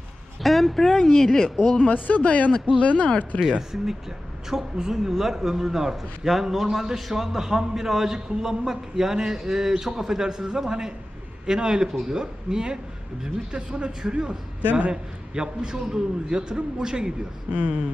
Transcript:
Emprenyeli olması dayanıklılığını artırıyor. Kesinlikle. Çok uzun yıllar ömrünü artır. Yani normalde şu anda ham bir ağacı kullanmak yani çok affedersiniz ama hani enayilik oluyor. Niye? Bir müddet sonra çürüyor. Değil mi? Yani yapmış olduğumuz yatırım boşa gidiyor.